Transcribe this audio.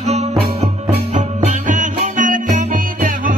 ᱱᱟᱱᱟ ᱦᱩᱱᱟᱹᱨ ᱠᱟᱹᱢᱤ ᱨᱮᱦᱚᱸ᱾